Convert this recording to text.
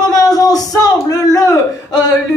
Ensemble le